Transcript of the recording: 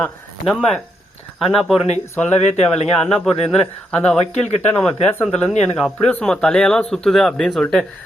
நம்ம அன்னபூர்ணி சொல்லவே தேவையில்லைங்க. அன்னபூர்ணி வந்து அந்த வக்கீல் கிட்ட நம்ம பேசுனதுலேருந்து எனக்கு அப்படியே சும்மா தலையெல்லாம் சுத்துது அப்படின்னு சொல்லிட்டு.